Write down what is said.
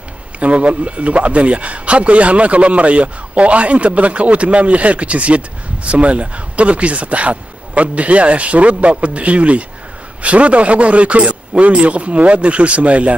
Amaba lagu caddaynaya habka iyo hanaanka loo marayo oo ah inta badan ka uu tilmaamaya xeerka jinsiyadda Somaliland qodobkiisa saddexaad. Codbixiyaha shuruud baa codbixiyuu leeyahay. Shuruudda waxaa ugu horreeya, kow, waa inuu yahay qof muwaadin reer Somaliland.